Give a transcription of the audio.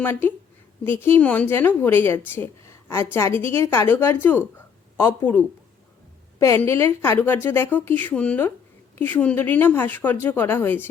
দেখেই মন যেন ভরে যাচ্ছে। আর চারিদিকের কারুকার্য অপরূপ। প্যান্ডেলের কারুকার্য দেখো কি সুন্দর, কি সুন্দরই না ভাস্কর্য করা হয়েছে।